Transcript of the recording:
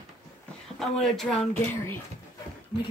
I want to drown Gary.